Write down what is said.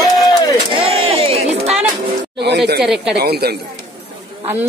ఇస్తాను కూడా వచ్చారు ఇక్కడికి. అవును తండ్రి.